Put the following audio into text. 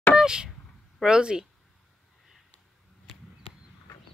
Mash. Rosie.